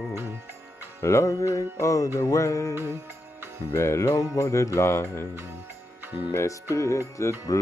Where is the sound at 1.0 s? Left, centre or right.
Left.